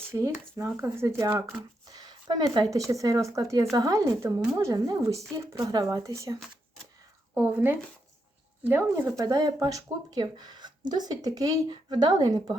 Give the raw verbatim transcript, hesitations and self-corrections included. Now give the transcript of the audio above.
Всіх знаках зодіака. Пам'ятайте, що цей розклад є загальний, тому може не в усіх програватися. Овни. Для овнів випадає паж кубків. Досить такий вдалий, непоганий.